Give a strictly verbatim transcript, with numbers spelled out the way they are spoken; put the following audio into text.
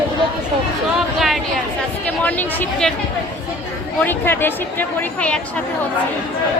সব গার্ডিয়ানস। আজকে মর্নিং শিফটের পরীক্ষা, ডে শিফটের পরীক্ষা একসাথে হচ্ছে।